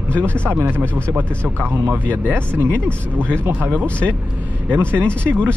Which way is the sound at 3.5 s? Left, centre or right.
Right.